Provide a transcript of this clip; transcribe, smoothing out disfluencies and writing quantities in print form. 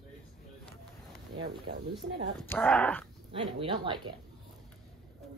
There we go. Loosen it up. I know, we don't like it.